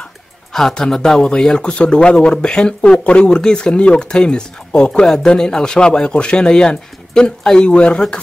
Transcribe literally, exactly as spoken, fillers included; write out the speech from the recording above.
Haatanna daawadayaal, kusoo dhawaada warbixin uu qoray wargeyska New York Times oo ku aadan in Al-Shabaab ay qorsheynayaan in ay weeraro ka.